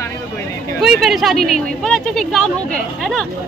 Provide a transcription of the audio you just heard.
कोई परेशानी नहीं हुई, बहुत अच्छे से एग्जाम हो गए, है ना?